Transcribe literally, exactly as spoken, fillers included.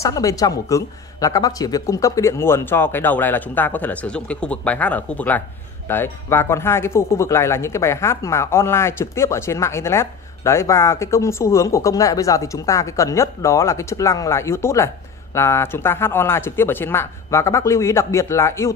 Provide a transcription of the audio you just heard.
Sẵn ở bên trong ổ cứng, là các bác chỉ việc cung cấp cái điện nguồn cho cái đầu này là chúng ta có thể là sử dụng cái khu vực bài hát ở khu vực này. Đấy, và còn hai cái khu, khu vực này là những cái bài hát mà online trực tiếp ở trên mạng internet. Đấy, và cái công xu hướng của công nghệ bây giờ thì chúng ta cái cần nhất đó là cái chức năng là YouTube này, là chúng ta hát online trực tiếp ở trên mạng. Và các bác lưu ý đặc biệt là YouTube.